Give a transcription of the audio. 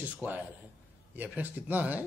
Square है, F x कितना है?